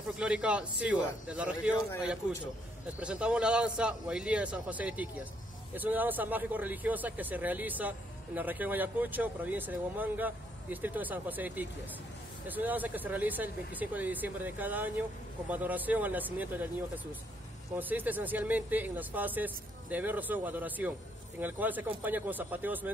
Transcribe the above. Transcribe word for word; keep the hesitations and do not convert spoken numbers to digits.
Folclórica Siwar, de la región Ayacucho. Les presentamos la danza Huaylía de San José de Tiquias. Es una danza mágico-religiosa que se realiza en la región Ayacucho, provincia de Huamanga, distrito de San José de Tiquias. Es una danza que se realiza el veinticinco de diciembre de cada año como adoración al nacimiento del Niño Jesús. Consiste esencialmente en las fases de verso o adoración, en el cual se acompaña con zapateos.